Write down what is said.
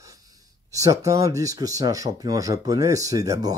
Certains disent que c'est un champignon japonais, c'est d'abord